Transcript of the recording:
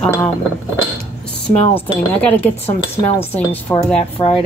Smell thing. I got to get some smell things for that Friday.